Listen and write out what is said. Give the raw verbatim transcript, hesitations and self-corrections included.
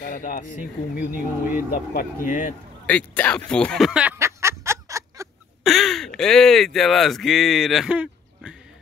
Cara dá cinco mil nenhum, ele dá quatro quinhentos. Eita, pô. Eita, lasqueira.